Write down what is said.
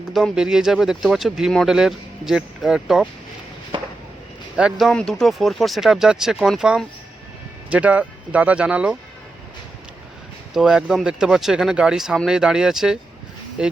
একদম বেরিয়ে যাবে। দেখতে পাচ্ছ ভি মডেলের যে টপ, একদম দুটো 4-4 সেট যাচ্ছে কনফার্ম, যেটা দাদা জানালো। তো একদম দেখতে পাচ্ছ এখানে গাড়ি সামনেই দাঁড়িয়ে আছে। এই।